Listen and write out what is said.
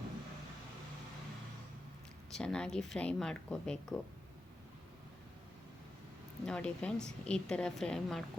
ಚೆನ್ನಾಗಿ ಫ್ರೈ ಮಾಡ್ಕೋಬೇಕು. ನೋಡಿ ಫ್ರೆಂಡ್ಸ್, ಈ ಥರ ಫ್ರೈ ಮಾಡ್ಕೊಂಡು.